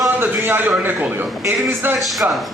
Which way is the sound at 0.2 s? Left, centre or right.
Right.